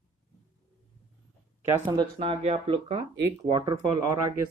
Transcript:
क्या संरचना आ गया आप लोग का, एक वाटरफॉल और आ गया।